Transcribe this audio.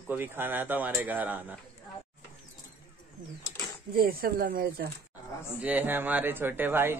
को भी खाना है तो हमारे घर आना। जी शिमला मिर्च। ये है हमारे छोटे भाई।